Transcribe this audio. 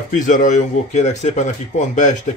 Pizza rajongók, kérlek szépen, akik pont beestek.